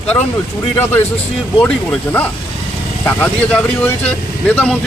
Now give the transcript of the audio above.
কারণ চুরিটা তো এসএসসির বোর্ডই করেছে না, টাকা দিয়ে চাকরি হয়েছে, নেতা মন্ত্রী।